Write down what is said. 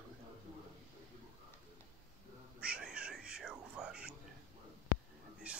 Przyjrzyj się uważnie i